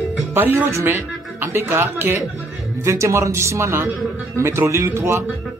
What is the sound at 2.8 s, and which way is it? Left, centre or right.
A woman's voice, right.